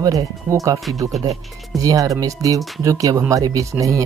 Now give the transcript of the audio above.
खबर है वो काफ़ी दुखद है। जी हाँ, रमेश देव जो कि अब हमारे बीच नहीं है।